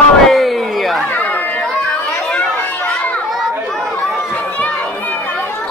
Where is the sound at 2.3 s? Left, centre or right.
Left.